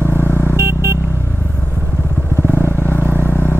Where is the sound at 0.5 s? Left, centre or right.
Right.